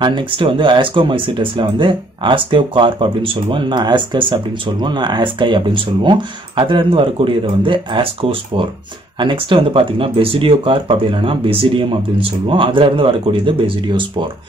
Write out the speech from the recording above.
And next வந்து ஆஸ்கோமைசிட்டஸில் வந்து ஆஸ்கோகார்ப் அப்படின்னு சொல்லுவோம், இல்லைன்னா ஆஸ்கஸ் அப்படின்னு சொல்லுவோம், இல்லைன்னா ஆஸ்கை அப்படின்னு சொல்லுவோம். அதுலேருந்து வரக்கூடியது வந்து ஆஸ்கோஸ்போர். அண்ட் நெக்ஸ்ட் வந்து பார்த்தீங்கன்னா பெசிடியோகார்ப் அப்படி இல்லைன்னா பெசிடியம் அப்படின்னு சொல்லுவோம். அதுலேருந்து வரக்கூடியது பெசிடியோஸ்போர்.